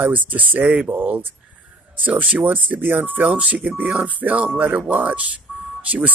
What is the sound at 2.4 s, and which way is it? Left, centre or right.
Speech, right.